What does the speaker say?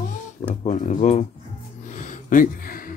Left point of the ball, I think.